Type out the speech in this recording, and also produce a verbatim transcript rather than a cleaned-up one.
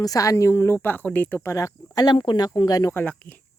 Saan yung lupa ko dito para alam ko na kung gaano kalaki.